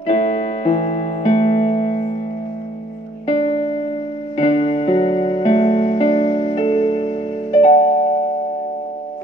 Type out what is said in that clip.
(no speech)